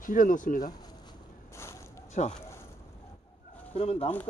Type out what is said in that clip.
이래 놓습니다. 자, 그러면 나무.